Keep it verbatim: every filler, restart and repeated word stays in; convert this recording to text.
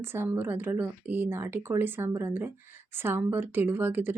ಸಾಂಬಾರು, ಅದರಲ್ಲೂ ಈ ನಾಟಿ ಕೋಳಿ ಸಾಂಬಾರು ಅಂದರೆ ಸಾಂಬಾರು ತೆಳುವಾಗಿದ್ದರೆ.